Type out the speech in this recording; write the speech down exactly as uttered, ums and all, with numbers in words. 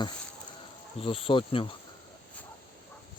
Зо сотню.